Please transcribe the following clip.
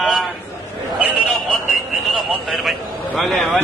ಐನೂರ ಮೂವತ್ತೈದು, 535 ರೂಪಾಯಿ.